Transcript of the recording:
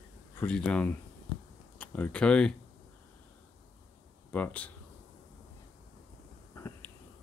Pretty darn okay, but.